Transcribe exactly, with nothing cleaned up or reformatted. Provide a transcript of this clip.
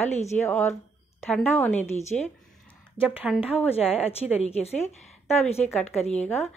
लीजिए और ठंडा होने दीजिए। जब ठंडा हो जाए अच्छी तरीके से तब इसे कट करिएगा।